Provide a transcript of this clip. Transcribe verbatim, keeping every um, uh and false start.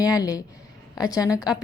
मिळाले. अचानक.